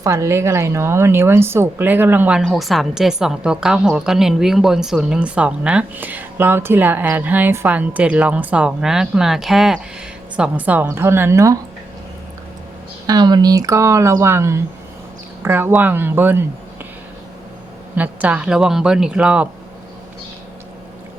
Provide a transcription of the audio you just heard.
ฟันเลขอะไรเนาะวันนี้วันศุกร์เลขกำลังวัน 6 3 7 2 ตัว 96 แล้วก็เน้นวิ่งบน 0 1 2 นะ รอบที่แล้วแอดให้ฟัน 7 ลอง 2 นะ มาแค่ 2 2 เท่านั้นเนาะวันนี้ก็ระวัง ระวังเบิ้ล นะจ๊ะ ระวังเบิ้ลอีกรอบ